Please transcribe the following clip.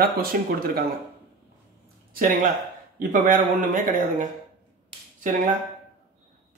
Question கொடுத்துருக்காங்க. சரிங்களா? இப்போ வேற ஒன்றுமே கிடையாதுங்க. சரிங்களா?